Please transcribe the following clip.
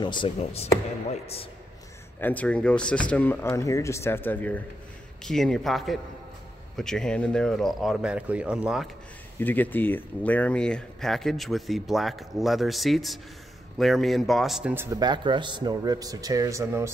Signals and lights. Enter and go system on here. Just have to have your key in your pocket. Put your hand in there, it'll automatically unlock. You do get the Laramie package with the black leather seats. Laramie embossed into the backrest, no rips or tears on those.